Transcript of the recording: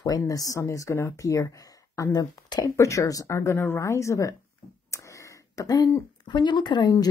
when the sun is going to appear and the temperatures are going to rise a bit. But then when you look around you,